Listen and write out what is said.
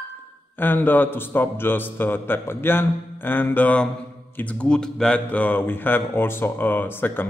And to stop, just tap again. And it's good that we have also a second